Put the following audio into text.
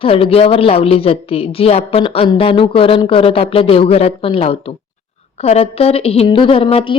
थडग्यावर लावली जाते, जी आपण अंधानुकरण करत आपल्या देवघरात पण लावतो. खरं तर हिंदू धर्मातली.